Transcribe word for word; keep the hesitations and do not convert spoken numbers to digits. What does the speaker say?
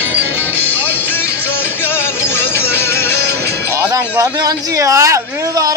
Artık çok yalnızım. Adam kamyoncu ya. Mübarek.